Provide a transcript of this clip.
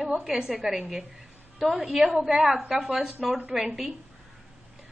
वो कैसे करेंगे। तो ये हो गया आपका फर्स्ट नोट 20।